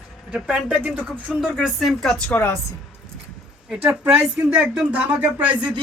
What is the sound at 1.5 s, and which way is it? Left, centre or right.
Speech, centre.